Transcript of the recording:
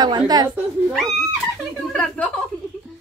Aguantar. Un ratón.